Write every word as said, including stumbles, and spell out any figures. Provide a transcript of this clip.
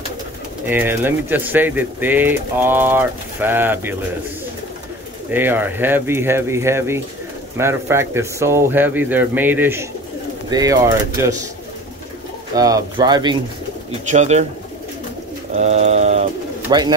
And let me just say that they are fabulous. They are heavy, heavy, heavy. Matter of fact, they're so heavy, they're matish. They are just uh, driving each other. Uh, right now.